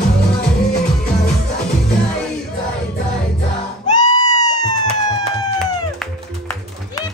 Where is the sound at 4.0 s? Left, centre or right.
Centre.